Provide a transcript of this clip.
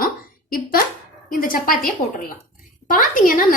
இப்போ இந்த சப்பாத்தியை போட்டுடலாம். பாத்தீங்கன்னா.